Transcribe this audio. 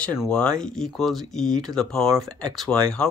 Y equals e to the power of xy. How